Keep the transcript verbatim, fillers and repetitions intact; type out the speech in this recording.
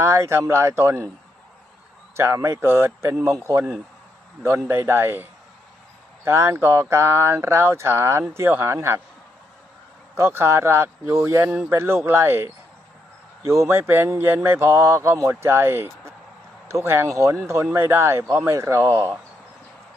ายทำลายตน จะไม่เกิดเป็นมงคลดลใดๆ การก่อการร้าวฉานเที่ยวหานหัก ก็ขาดรักอยู่เย็นเป็นลูกไล่ อยู่ไม่เป็นเย็นไม่พอก็หมดใจ ทุกแห่งหนทนไม่ได้เพราะไม่รอ